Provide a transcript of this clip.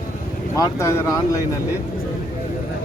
ಮಾಡ್ತಾ ಇದ್ದಾರೆ ಆನ್ಲೈನಲ್ಲಿ.